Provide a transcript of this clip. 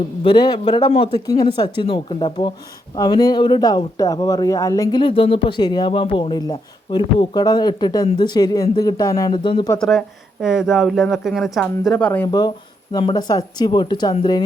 ഇവരുടെ മുഖത്തേക്ക് ഇങ്ങനെ സച്ചി നോക്കുന്നുണ്ട്. അപ്പോൾ അവന് ഒരു ഡൗട്ട്. അപ്പോൾ പറയുക, അല്ലെങ്കിൽ ഇതൊന്നും ഇപ്പോൾ ശരിയാവാൻ പോണില്ല, ഒരു പൂക്കട ഇട്ടിട്ട് എന്ത് കിട്ടാനാണ്, ഇതൊന്നും ഇപ്പോൾ അത്ര ഇതാവില്ല എന്നൊക്കെ ഇങ്ങനെ ചന്ദ്ര പറയുമ്പോൾ നമ്മുടെ സച്ചി പോയിട്ട് ചന്ദ്രനെ.